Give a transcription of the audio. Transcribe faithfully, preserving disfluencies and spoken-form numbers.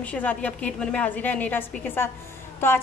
शहज़ादी आपकी खिदमत में हाजिर है नई रेसिपी के साथ। तो आज।